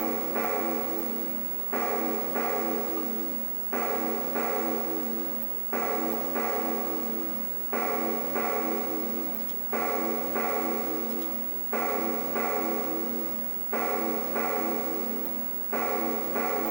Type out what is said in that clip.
(no speech)